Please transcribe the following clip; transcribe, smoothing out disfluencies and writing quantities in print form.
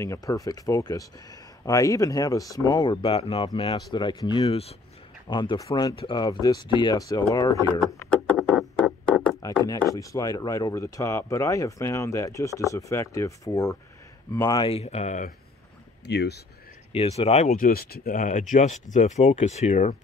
A perfect focus. I even have a smaller Bahtinov mask that I can use on the front of this DSLR here. I can actually slide it right over the top, but I have found that just as effective for my use is that I will just adjust the focus here.